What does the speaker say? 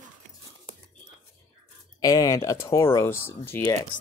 And a Tauros GX.